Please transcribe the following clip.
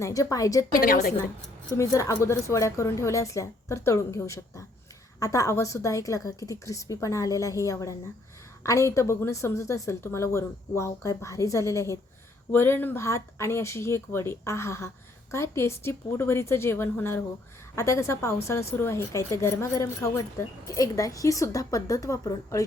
नाही. जे पाहिजेत त्यावेळेस ना तुम्ही जर अगोदरच वड्या करून ठेवल्या असल्या तर तळून घेऊ शकता. आता आवाजसुद्धा ऐकला का, किती क्रिस्पीपणा आलेला आहे या वड्यांना. आणि इथं बघूनच समजत असेल तुम्हाला वरून, वाव काय भारी झालेले आहेत. वरण भात आणि अशी ही एक वडी, आहा हा काय टेस्टी पोटभरीचं जेवण होणार हो. आता कसा पावसाळा सुरू आहे, काही तर गरमागरम खाऊ वाटतं. एकदा ही सुद्धा पद्धत वापरून.